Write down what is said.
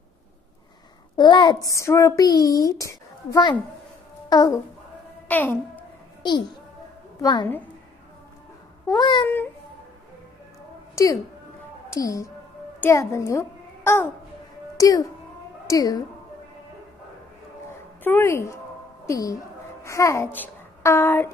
Let's repeat. 1 O N E 1 1 2 T W O 2 2 3 T H R.